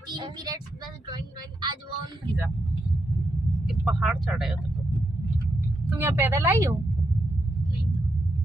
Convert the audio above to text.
3 periods बस drawing drawing. आज वो पहाड़ चढ़ रहे हो तुम यहाँ पैदल आई हो? नहीं तो।